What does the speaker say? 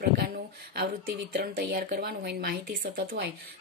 પ્રકારનું આવૃત્તિ વિતરણ તૈયાર કરવાનું હોય, માહિતી સતત હોય.